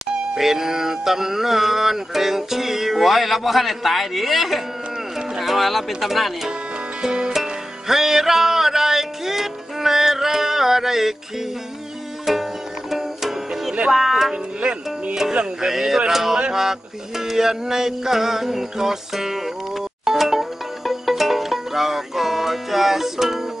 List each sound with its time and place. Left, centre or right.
0.0 s music: centre
5.1 s speech: centre
7.0 s music: centre
13.9 s speech: centre
14.3 s music: right
15.3 s music: centre